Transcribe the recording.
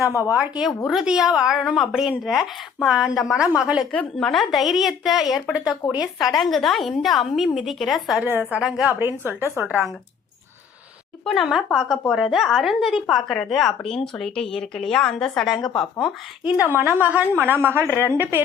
நம்ம வாழ்க்கையை உறுதியாக வாழணும் அப்படின்ற அந்த மணமகளுக்கு மன தைரியத்தை ஏற்படுத்தக்கூடிய சடங்கு தான் இந்த அம்மி மிதிக்கிற சடங்கு அப்படின்னு சொல்லிட்டு சொல்கிறாங்க. இப்போ நம்ம பார்க்க போகிறது அருந்ததி பார்க்கறது அப்படின்னு சொல்லிட்டு இருக்கு இல்லையா, அந்த சடங்கு பார்ப்போம். இந்த மணமகன் மணமகள் ரெண்டு பேரும்.